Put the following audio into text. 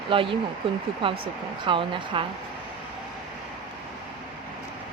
รอยยิ้มของคุณคือความสุขของเขานะคะ